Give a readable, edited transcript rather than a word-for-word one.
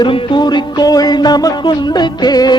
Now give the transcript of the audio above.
குறிக்கோள் நமக்குண்டு.